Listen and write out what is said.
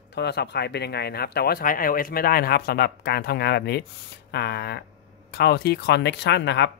โทรศัพท์ใครเป็นยังไงนะครับ แต่ว่าใช้ iOS ไม่ได้นะครับสำหรับการทำงานแบบนี้ เข้าที่ connection นะครับ